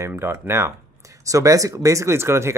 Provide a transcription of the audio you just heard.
Time.now. So basically it's going to take